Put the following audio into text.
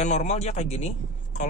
Yang normal dia kayak gini. Kalau